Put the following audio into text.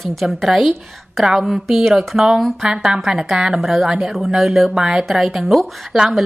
ចិញ្ចឹមត្រីក្រោម200ខ្នងផែនតាមផែនការតម្រូវឲ្យអ្នករស់នៅលើបែត្រីទាំងនោះឡើង។